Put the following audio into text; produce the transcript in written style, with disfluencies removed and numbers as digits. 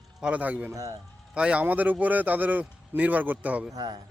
ভালো থাকবে না। হ্যাঁ। তাই আমাদের উপরে তাদের নির্ভর করতে হবে। হ্যাঁ।